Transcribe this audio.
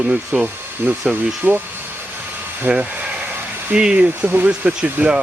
Не все вийшло. І цього вистачить для.